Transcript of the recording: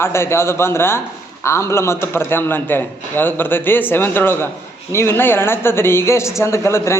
ಪಾಠ ಐತಿ. ಯಾವುದಪ್ಪ ಅಂದ್ರೆ ಆಮ್ಲ ಮತ್ತು ಪ್ರತ್ಯಾಮ್ಲ ಅಂತೇಳಿ. ಯಾವ್ದಕ್ಕೆ ಬರ್ತೈತಿ? ಸೆವೆಂತ್ ಒಳಗೆ. ನೀವು ಇನ್ನೂ ಎರಡನೇತ್ತದ್ರಿ, ಈಗ ಎಷ್ಟು ಚಂದ ಕಲಿತ್ರೆ.